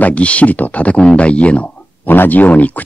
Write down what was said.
ぎっしりと立て込んだ家の同じように。